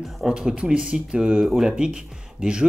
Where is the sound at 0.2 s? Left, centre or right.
Centre.